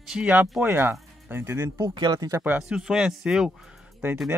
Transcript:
te apoiar, tá entendendo? Por que ela tem que te apoiar? Se o sonho é seu, tá entendendo?